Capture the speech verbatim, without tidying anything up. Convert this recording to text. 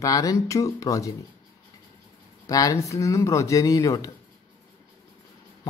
Parent to progeny, പാരൻസിൽ നിന്നും പ്രോജനിയിലോട്ട്.